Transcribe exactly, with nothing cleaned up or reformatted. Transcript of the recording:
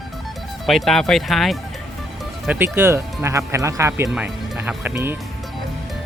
ไฟตาไฟท้าย สติกเกอร์นะครับ แผ่นหลังคาเปลี่ยนใหม่นะครับคันนี้